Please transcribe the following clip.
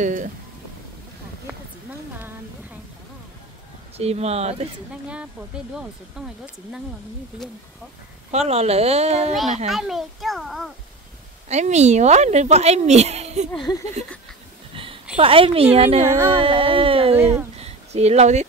Chỉ mà có lo lỡ nè hả? Ai mì quá, đừng có ai mì. Có ai mì nè. Chỉ lâu đi.